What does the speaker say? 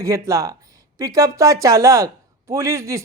घेतला. पिकअपचा चालक पोलीस.